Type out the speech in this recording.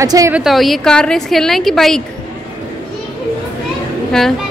अच्छा ये बताओ, ये कार रेस खेलना है कि बाइक? हाँ।